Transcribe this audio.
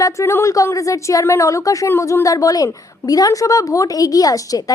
তৃণমূল কংগ্রেসের চেয়ারম্যান অলকা সেন মজুমদার বলেন, বিধানসভা ভোট এগিয়ে আসছে, তাই।